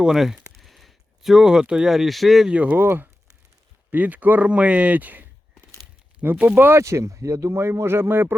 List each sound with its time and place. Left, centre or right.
0.0 s speech: centre
2.5 s speech: centre
2.7 s speech: right
6.6 s speech: right